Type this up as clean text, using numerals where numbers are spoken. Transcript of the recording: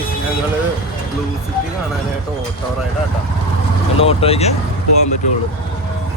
ഞങ്ങള് blue city കാണാനായിട്ട് auto റൈഡാട്ടോ. ഒന്ന് ഓട്ടോയ്ക്ക് പോകാൻ പറ്റുള്ളൂ.